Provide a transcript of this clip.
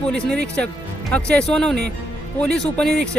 Police निरीक्षक अक्षय Sonawane, police उपनिरीक्षक.